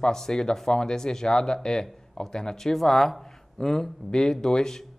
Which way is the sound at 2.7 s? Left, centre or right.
Centre.